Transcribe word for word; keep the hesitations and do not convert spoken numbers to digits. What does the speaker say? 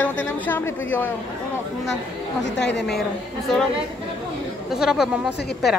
No tiene mucha hambre y pidió uno, una cosita ahí de mero. Nosotros, nosotros pues vamos a seguir esperando.